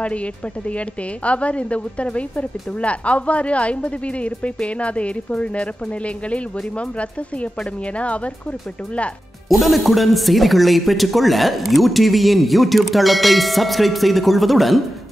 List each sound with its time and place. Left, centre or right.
0.0 s a woman's voice: left
9.5 s speech: centre